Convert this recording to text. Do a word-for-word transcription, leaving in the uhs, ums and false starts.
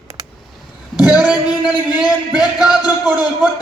ದೇವರೇ, ನೀ ನನಗೆ ಏನ್ ಬೇಕಾದ್ರೂ ಕೊಡು. ಕೊಟ್ಟು.